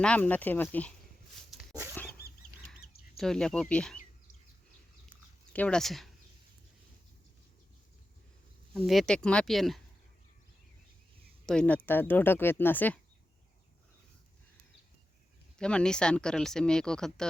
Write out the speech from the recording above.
નામ નથી એમાં કંઈ. જોઈ લે પોપિયા કેવડા છે. આમ વેત એક માપીએ ને તોય નતા, દોઢક વેતના છે. એમાં નિશાન કરેલ છે. મેં એક વખત.